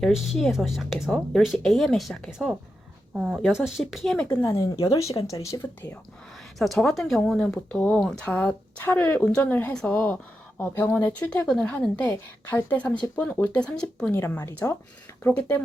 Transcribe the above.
10시에서 시작해서 10시 AM에 시작해서 6시 PM에 끝나는 8시간짜리 shift예요. 그래서 저 같은 경우는 보통 차를 운전을 해서 병원에 출퇴근을 하는데 갈 때 30분, 올 때 30분이란 말이죠. 그렇기 때문에.